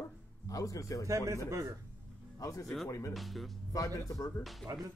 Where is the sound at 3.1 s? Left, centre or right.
Centre.